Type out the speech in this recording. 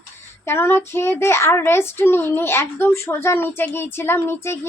কেননা খেয়ে দিয়ে আর রেস্ট নিইনি, একদম সোজা নিচে গিয়েছিলাম। নিচে গিয়ে।